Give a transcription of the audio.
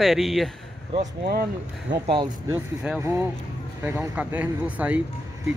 Bateria. Próximo ano, João Paulo, se Deus quiser, eu vou pegar um caderno e vou sair.